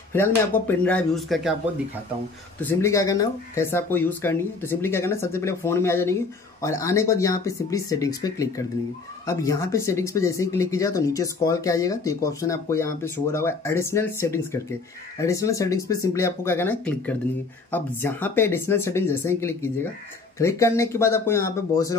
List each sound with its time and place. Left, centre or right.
0.1 s speech: centre
2.6 s speech: centre